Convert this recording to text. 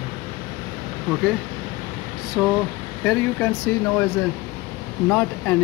Okay, so here you can see now is a not any.